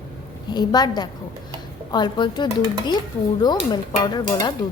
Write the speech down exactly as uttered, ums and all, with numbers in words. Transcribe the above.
এবার দেখো, অল্প একটু দুধ দিয়ে পুরো মিল্ক পাউডার গোলা দুধ।